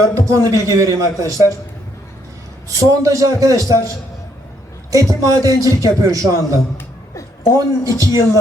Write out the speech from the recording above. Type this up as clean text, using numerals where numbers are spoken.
Bu konuda bilgi vereyim arkadaşlar. Sondajı arkadaşlar, Eti Madencilik yapıyor şu anda. 12 yıllık.